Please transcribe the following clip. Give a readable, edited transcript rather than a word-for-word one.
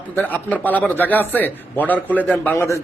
আপনার পালাবার জায়গা আছে? বর্ডার খুলে দেন, বাংলাদেশ।